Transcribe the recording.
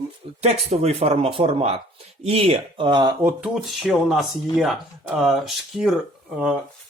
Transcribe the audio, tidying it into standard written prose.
Текстовий формат. І отут ще у нас є шкір.